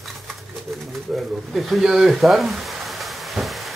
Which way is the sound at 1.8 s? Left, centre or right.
Centre.